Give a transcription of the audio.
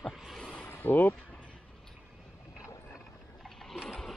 Оп.